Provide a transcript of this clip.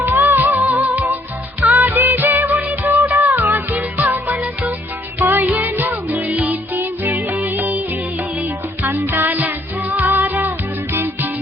ఆది దేవుని చూడ ఆశింప మనసు పయనమైతిమి. అందాల తార.